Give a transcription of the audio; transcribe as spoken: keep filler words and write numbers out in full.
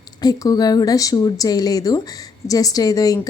ఎక్కువగా కూడా షూట్ చేయలేదు. జస్ట్ ఏదో ఇంకా.